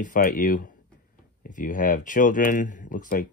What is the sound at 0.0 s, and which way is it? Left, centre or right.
Speech, left.